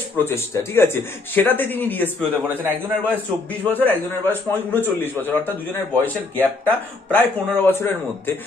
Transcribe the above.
প্রচেষ্টা, ঠিক আছে, সেটাতে তিনি ডিএসপি হতে পেরেছেন। একজনের বয়স 24 বছর, একজনের বয়স 39 বছর, অর্থাৎ দুজনের বয়সের গ্যাপটা প্রায় 15 বছরের মধ্যে।